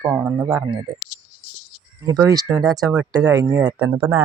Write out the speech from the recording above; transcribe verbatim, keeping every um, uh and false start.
പോകണമെന്ന് പറഞ്ഞത്. ഇനിയിപ്പോൾ വിഷ്ണുവിന്റെ അച്ഛൻ വെട്ട് കഴിഞ്ഞ് വരട്ടെ. ഇന്നിപ്പോൾ.